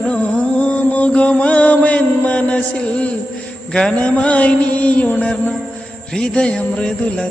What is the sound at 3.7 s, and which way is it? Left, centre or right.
Music, centre.